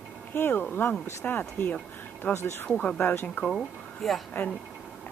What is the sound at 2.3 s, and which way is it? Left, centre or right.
Speech, left.